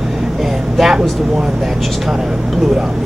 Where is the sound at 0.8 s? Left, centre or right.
Centre.